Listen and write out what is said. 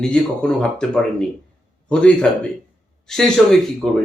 নিজে কখনো ভাবতে পারেননি, হতেই থাকবে। সেই সঙ্গে কি করবেন?